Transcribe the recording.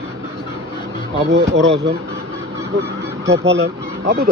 Ha bu horozum. Bu topalım. Ha bu da.